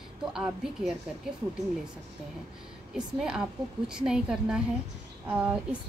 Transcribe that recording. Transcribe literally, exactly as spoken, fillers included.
तो आप भी केयर करके फ्रूटिंग ले सकते हैं। इसमें आपको कुछ नहीं करना है। आ, इस।